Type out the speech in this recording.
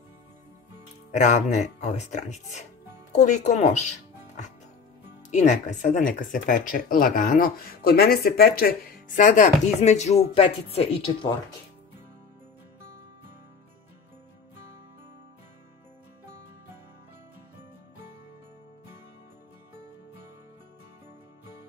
Ravne ove stranice. Koliko može. Eto. I neka je sada, neka se peče lagano. Kod mene se peče sada između petice i četvorke.